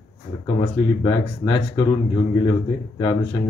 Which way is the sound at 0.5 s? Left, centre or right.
Centre.